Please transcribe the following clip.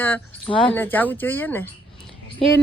એને જવું જોઈએ ને. એ.